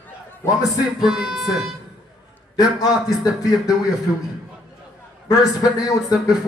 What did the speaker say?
What me simple mean say, them artists that pave the way for me. I respect the youths them before.